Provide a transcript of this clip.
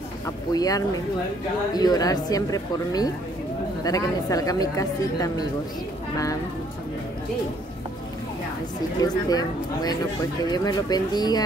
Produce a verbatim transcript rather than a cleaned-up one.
Apoyarme y orar siempre por mí para que me salga mi casita, amigos. Van. Así que este, bueno, pues que Dios me lo bendiga.